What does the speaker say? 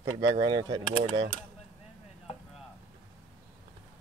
Put it back around there and take the board down.